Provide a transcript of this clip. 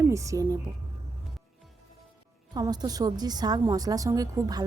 মিশিয়ে নেব। সমস্ত সবজি, শাক মশলার সঙ্গে খুব ভালো।